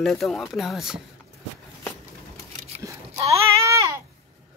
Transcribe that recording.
लेता हूँ अपने हाथ से।